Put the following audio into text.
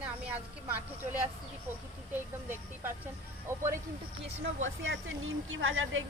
আমি আজকে মাঠে চলে আসছি, প্রকৃতিতে একদম দেখতেই পাচ্ছেন। ওপরে কিন্তু কৃষ্ণ বসে আছে, নিমকি ভাজা।